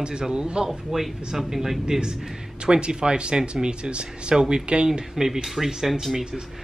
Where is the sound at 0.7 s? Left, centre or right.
Centre.